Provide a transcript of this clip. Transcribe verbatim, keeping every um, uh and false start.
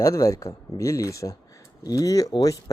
Ця дверка біліша. І ось.